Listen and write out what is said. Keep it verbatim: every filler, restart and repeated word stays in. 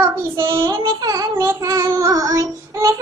পিছে নেখাং নেখাং মই।